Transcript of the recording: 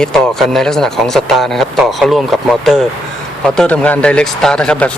ต่อกันในลักษณะของ star นะครับ ต่อเข้าร่วมกับมอเตอร์ มอเตอร์ทำงาน direct start นะครับแบบ